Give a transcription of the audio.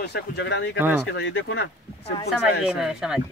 ऐसा कुछ झगड़ा नहीं करना इसके साथ। ये देखो ना, सिंपल। समझ गई मैं, समझ गई।